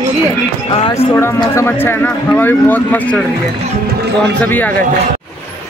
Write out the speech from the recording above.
आज थोड़ा मौसम अच्छा है ना, हवा भी बहुत मस्त चल रही है, तो हम सभी आ गए थे।